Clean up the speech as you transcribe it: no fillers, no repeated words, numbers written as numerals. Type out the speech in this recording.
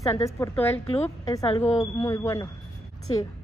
Por todo el club es algo muy bueno. Sí.